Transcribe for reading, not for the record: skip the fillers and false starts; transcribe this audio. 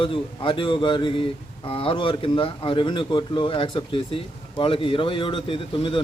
రోజు ఆర్డీఓ గారి ఆర్ఓఆర్ కింద ఆ రెవెన్యూ కోర్టులో యాక్సెప్ట్ చేసి వాళ్ళకి 27వ తేదీ 9వ.